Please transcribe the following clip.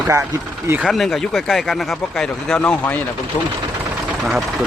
กะที่อีกคันหนึ่งก็อยู่ใกล้ๆกันนะครับเพราะไกลดอกที่แถวน้องหอยนี่แหละเบิ่งทรง นะครับ